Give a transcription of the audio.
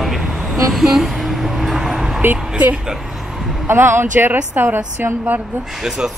Bitti. Ama önce restorasyon vardı. Restorasyon.